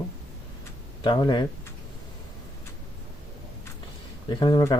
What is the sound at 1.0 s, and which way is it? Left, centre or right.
Speech, centre.